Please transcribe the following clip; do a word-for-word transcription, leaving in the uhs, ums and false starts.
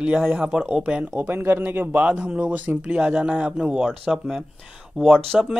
लिया है यहाँ पर ओपन। ओपन करने के बाद हम लोगों को सिंपली आ जाना है अपने व्हाट्सअप में। व्हाट्सअप में।